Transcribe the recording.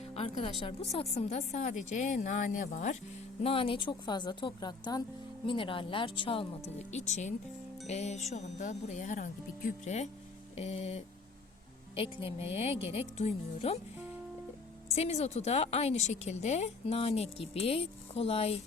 Arkadaşlar, bu saksımda sadece nane var. Nane çok fazla topraktan mineraller çalmadığı için şu anda buraya herhangi bir gübre eklemeye gerek duymuyorum. Semizotu da aynı şekilde nane gibi kolay.